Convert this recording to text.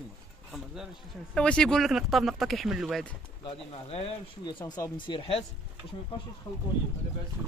مازال. هو تيقول لك نقطة بنقطة كيحمل الواد. غادي مع غير شوية تنصاوب مسيرحات باش ما يبقاوش يتخلطوا ليا. دابا.